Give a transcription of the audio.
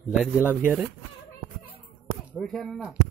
Light जला भी रे। बैठे ना।